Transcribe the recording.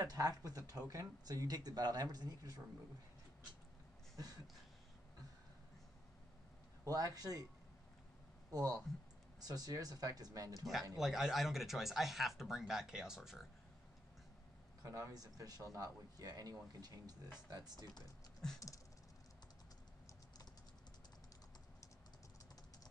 Attacked with a token, so you take the battle damage, then you can just remove it. Well, actually, Sorcerer's effect is mandatory anyway. Yeah, like I don't get a choice. I have to bring back Chaos Sorcerer. Konami's official, not Wikia. Anyone can change this. That's stupid.